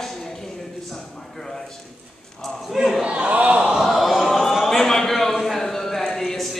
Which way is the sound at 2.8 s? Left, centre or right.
Centre.